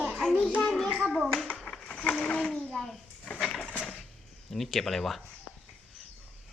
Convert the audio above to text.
อันนี้แค่นี้ครับผมแค่นี้ไม่มีอะไร อันนี้เก็บอะไรวะ?